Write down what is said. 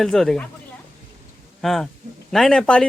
होते का? हां, नाही नाही, पाली.